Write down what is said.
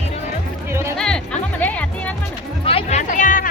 అమ్మమ్మలే అత్తయ్య.